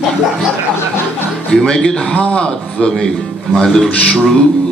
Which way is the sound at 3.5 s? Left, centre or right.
Centre.